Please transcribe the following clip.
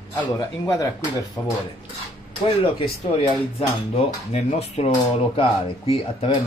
Allora, inquadra qui per favore. Quello che sto realizzando nel nostro locale qui a Taverna.